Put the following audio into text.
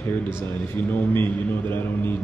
Hair design. If you know me, you know that I don't need